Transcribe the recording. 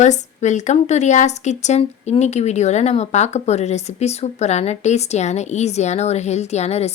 Welcome to Riyas kitchen. இன்றைக்கி வீடியோவில் நம்ம பார்க்க போகிற ரெசிபி சூப்பரான, டேஸ்டியான, ஈஸியான ஒரு ஹெல்த்தியான ரெசிபி.